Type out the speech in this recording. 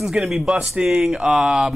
Is going to be busting.